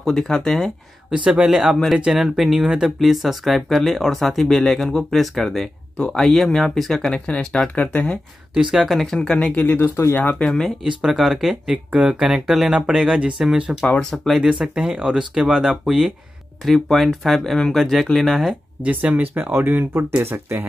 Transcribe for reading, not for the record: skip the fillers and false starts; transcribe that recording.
आपको दिखाते हैं। उससे पहले आप मेरे चैनल पे न्यू है तो प्लीज़ सब्सक्राइब कर ले और साथ ही बेल आइकन को प्रेस कर दे। तो आइए हम यहाँ पे इसका कनेक्शन स्टार्ट करते हैं। तो इसका कनेक्शन करने के लिए दोस्तों यहाँ पे हमें इस प्रकार के एक कनेक्टर लेना पड़ेगा जिससे हम इसमें पावर सप्लाई दे सकते हैं। और उसके बाद आपको ये 3.5 mm का जैक लेना है जिससे हम इसमें ऑडियो इनपुट दे सकते हैं।